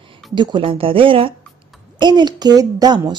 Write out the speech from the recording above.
de Lanzadera, en el que damos.